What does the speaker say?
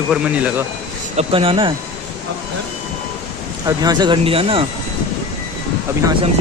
ऊपर में नहीं लगा। अब कहाँ जाना है? अब यहाँ से घर नहीं जाना, अब यहाँ से हम।